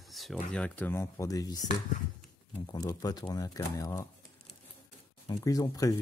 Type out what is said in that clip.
sur directement pour dévisser. Donc on ne doit pas tourner la caméra. Donc ils ont prévu.